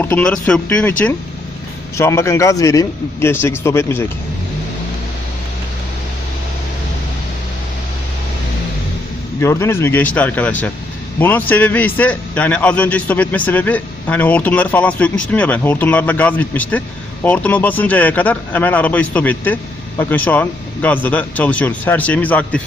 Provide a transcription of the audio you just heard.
Hortumları söktüğüm için şu an bakın gaz vereyim, geçecek, stop etmeyecek. Gördünüz mü? Geçti arkadaşlar. Bunun sebebi ise yani az önce stop etme sebebi hani hortumları falan sökmüştüm ya ben. Hortumlarda gaz bitmişti. Hortumu basıncaya kadar hemen araba stop etti. Bakın şu an gazda da çalışıyoruz. Her şeyimiz aktif.